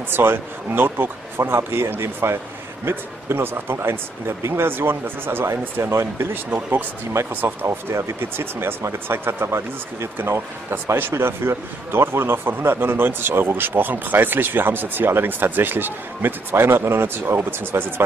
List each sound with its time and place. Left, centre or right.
0.1 s speech: right
6.3 s speech: right
11.0 s speech: right